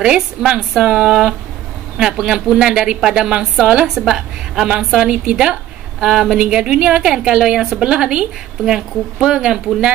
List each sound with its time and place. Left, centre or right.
0.0 s a woman's voice: centre